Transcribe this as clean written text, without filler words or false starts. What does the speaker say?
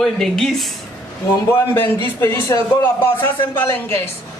Mbengis. Mon bon Mbengis, pays, c'est go là-bas, ça c'est pas l'Engues.